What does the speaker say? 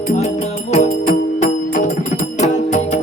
अनमोल.